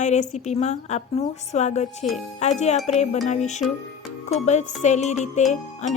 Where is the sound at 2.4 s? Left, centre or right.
Left.